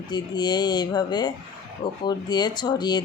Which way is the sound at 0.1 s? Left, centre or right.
Centre.